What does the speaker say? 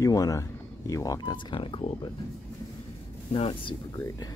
You want a Ewok, that's kind of cool, but not super great.